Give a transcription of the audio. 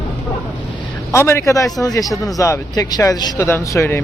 Amerika'daysanız yaşadınız abi. Tek şahidi şu kadarını söyleyeyim.